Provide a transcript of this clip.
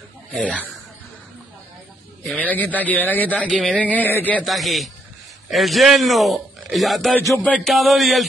Mira. Y mira quién está aquí, mira quién está aquí, miren quién está aquí. El yerno, ya está hecho un pescador y él.